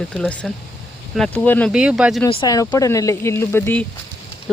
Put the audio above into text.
હતું લસણ અને તુવરનો બે બાજુનો સાયણો પડે ને એટલે એટલું બધી.